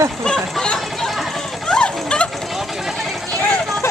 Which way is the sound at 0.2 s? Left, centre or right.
Centre.